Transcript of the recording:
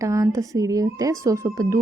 ಅಂತ ಸಿಡಿಯುತ್ತೆ. ಸೊ ಸ್ವಲ್ಪ ದೂರ.